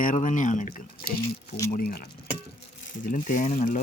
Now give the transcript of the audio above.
വേറെ തന്നെയാണ് എടുക്കുന്നത്, തേനും പൂമ്പൊടിയും കലർന്ന്. ഇതിലും തേൻ നല്ല.